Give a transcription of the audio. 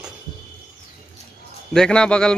देखना बगल।